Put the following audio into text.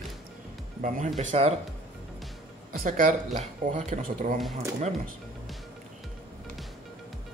Vamos a empezar a sacar las hojas que nosotros vamos a comernos.